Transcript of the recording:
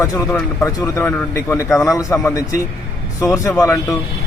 ప్రచురితమైనటువంటి కొన్ని కథనాలకు సంబంధించి సోర్స్ ఇవ్వాలంటూ.